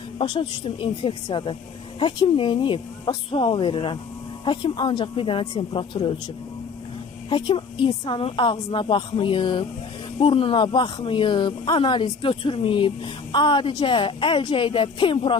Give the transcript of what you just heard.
Başa düşdüm infeksiyadır. Həkim neyniyib? Bax sual verirəm. Həkim ancaq bir dənə temperatur ölçüb. Həkim insanın ağzına baxmayıb, burnuna baxmayıb, analiz götürməyib, adicə əlcəkdə temperatur.